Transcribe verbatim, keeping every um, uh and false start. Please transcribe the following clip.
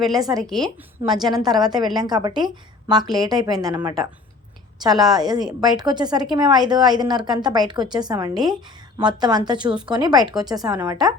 వెళ్ళేసరికి మధ్యాహ్నం తర్వాతే వెళ్ళాం కాబట్టి మాకు లేట్ అయిపోయింది అనమాట. చాలా బయటకు వచ్చేసరికి మేము ఐదు ఐదున్నరకంతా బయటకు వచ్చేసామండి. మొత్తం అంతా చూసుకొని బయటకు వచ్చేసాం అనమాట.